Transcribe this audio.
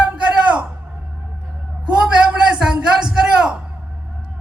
કર્યો, ખૂબ એમણે સંઘર્ષ કર્યો.